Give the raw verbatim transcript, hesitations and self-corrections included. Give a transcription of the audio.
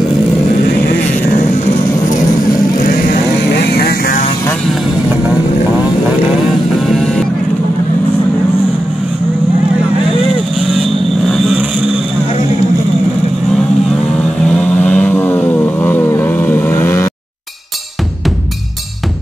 (no speech)